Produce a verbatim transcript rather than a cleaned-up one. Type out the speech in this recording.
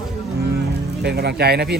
อืมเป็นกำลังใจนะพี่